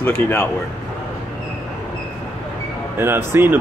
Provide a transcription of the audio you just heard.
Looking outward. And I've seen the